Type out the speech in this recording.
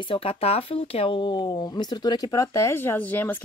Esse é o catáfilo, que é uma estrutura que protege as gemas que